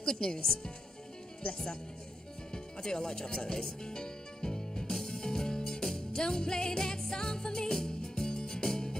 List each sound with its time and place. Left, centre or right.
0.0 s speech: left
2.5 s music: left